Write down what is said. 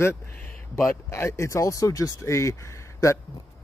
But it's also just that.